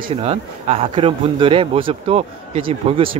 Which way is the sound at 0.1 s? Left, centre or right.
Right.